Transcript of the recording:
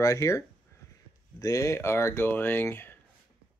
Right here, they are going.